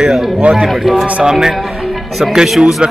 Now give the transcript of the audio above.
बहुत ही बढ़िया। सामने सबके शूज़।